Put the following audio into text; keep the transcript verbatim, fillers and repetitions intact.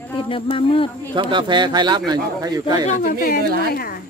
ติดเนิบมามืด ช่องกาแฟใครรับหน่อยใครอยู่ใกล้นะ ช่องกาแฟด้วยค่ะ